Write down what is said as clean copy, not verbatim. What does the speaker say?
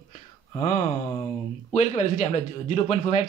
ओएलको velocity हामीलाई 0.45।